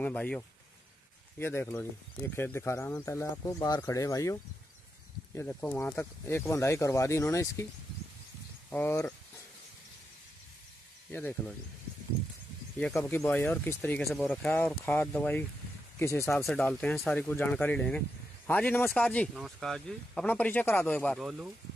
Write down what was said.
भाइयों ये देख लो जी, ये खेत दिखा रहा हूँ मैं पहले आपको, बाहर खड़े भाइयों। ये देखो वहाँ तक एक बंधाई करवा दी इन्होंने इसकी। और ये देख लो जी, ये कब की बुआई है और किस तरीके से बो रखा है और खाद दवाई किस हिसाब से डालते हैं, सारी कुछ जानकारी लेंगे। हाँ जी नमस्कार जी। नमस्कार जी। अपना परिचय करा दो एक बार। गोलू।